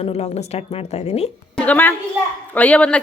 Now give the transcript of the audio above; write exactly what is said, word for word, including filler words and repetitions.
ನಾನು ವ್ಲಾಗ್ನ ಸ್ಟಾರ್ಟ್ ಮಾಡ್ತಾ ಇದ್ದೀನಿ. ಚಿಕ್ಕಮ್ಮ, ಅಯ್ಯ ಬಂದ.